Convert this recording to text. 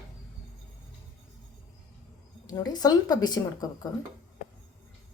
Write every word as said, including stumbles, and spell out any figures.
ನೋಡಿ, ಸ್ವಲ್ಪ ಬಿಸಿ ಮಾಡ್ಕೋಬೇಕು.